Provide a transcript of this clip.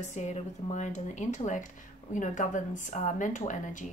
Associated with the mind and the intellect, you know, governs mental energy.